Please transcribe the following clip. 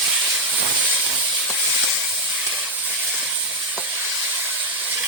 (no speech)